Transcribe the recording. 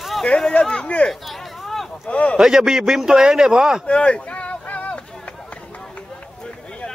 เก๋ระยะถึงดิ เฮ้ยอย่าบีบบิมตัวเองเนี่ยพอ เลย